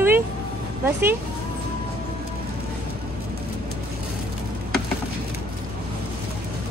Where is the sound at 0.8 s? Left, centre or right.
Centre.